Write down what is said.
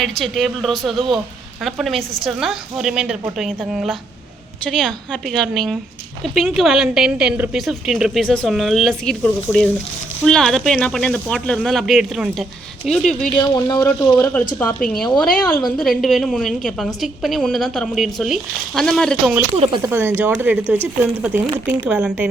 ஆயிடுச்சு. Table rose எதுவோ அனுப்பணுமே சிஸ்டர்னா ஒரு ரிமைண்டர் போட்டு வைங்க தங்கங்களா. சரியா? Happy gardening. இப்போ pink Valentine 10 rupees 15 ருபீஸோ சொன்னோம், நல்ல சீட் கொடுக்கக்கூடியதுன்னு. ஃபுல்லாக அதை போய் என்ன பண்ணேன், அந்த பாட்டில் இருந்தாலும் அப்படியே எடுத்துகிட்டு வந்துட்டேன். யூடியூப் வீடியோ 1 ஹவரோ 2 ஹவரோ கழிச்சு பார்ப்பீங்க. ஒரே ஆள் வந்து 2 வேணும் 3 வேணும்னு கேட்பாங்க. ஸ்டிக் பண்ணி ஒன்று தான் தர முடியும்னு சொல்லி அந்த மாதிரி இருக்கவங்களுக்கு ஒரு 10-15 ஆர்டர் எடுத்து வச்சு இப்போ வந்து பார்த்திங்கன்னா இந்த பிங்க் வேலண்டைன்.